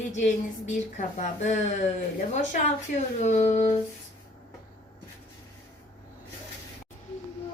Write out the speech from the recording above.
Bir kaba böyle boşaltıyoruz.